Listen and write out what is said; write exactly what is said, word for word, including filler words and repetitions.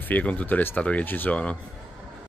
Con tutte le statue che ci sono.